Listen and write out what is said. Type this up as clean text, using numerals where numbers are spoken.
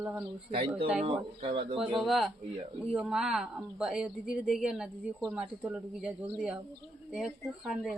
কয় বাবা ইয়ো মা দিদির দেখি না, দিদি কই মাটি তলে ঢুকি যা, জলদি আও। তে খুব খান্দে।